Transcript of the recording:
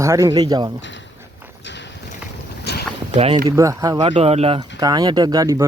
હારીને લઈ જવાનું. તો અહીંયાથી વાટો એટલે કાં અહીંયા ગાડી.